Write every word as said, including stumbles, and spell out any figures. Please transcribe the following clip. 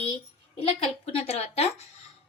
ఇలా కలుపుకున్న తర్వాత.